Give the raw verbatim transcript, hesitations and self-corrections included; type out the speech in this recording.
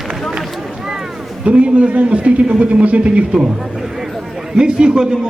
Дорогі, ми не знаємо, скільки ми будемо жити, ніхто. Ми всі ходимо.